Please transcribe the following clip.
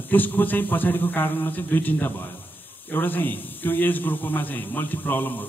त्यसको चाहिँ पछाडिको कारणमा चाहिँ दुई तिनवटा भयो। एउटा चाहिँ त्यो एज ग्रुपमा चाहिँ मल्टी प्रब्लमहरू।